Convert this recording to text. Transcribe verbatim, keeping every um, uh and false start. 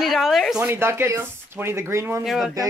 Dollars. twenty ducats. twenty the green ones. The You're welcome. big.